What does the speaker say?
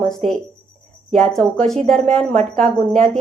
समजते. या चौकशी दरम्यान मटका गुन्ह्यातील.